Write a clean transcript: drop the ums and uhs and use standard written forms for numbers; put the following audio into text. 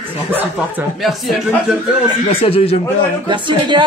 C'est insupportable. Merci à Jolly Jumper aussi. Merci à Jolly Jumper. Merci les gars.